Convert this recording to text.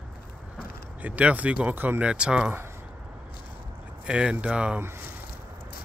It definitely gonna come that time. And